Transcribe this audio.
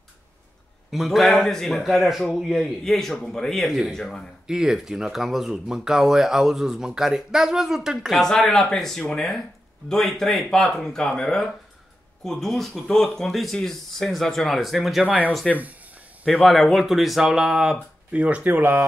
Mâncarea, 2 ani de zile. Mâncarea și-o ia ei. Ei și-o cumpără, e ieftin în Germania. E ieftină, că am văzut. Mâncau, au zis mâncare, dar ați văzut în clip. Cazare la pensiune, 2, 3, 4 în cameră, cu duș, cu tot, condiții senzaționale. Suntem în Germania, nu suntem pe Valea Oltului sau la, eu știu, la